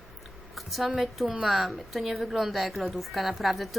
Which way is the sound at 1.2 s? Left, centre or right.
Centre.